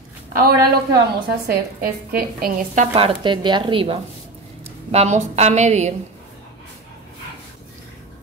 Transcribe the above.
Ahora lo que vamos a hacer es que en esta parte de arriba vamos a medir.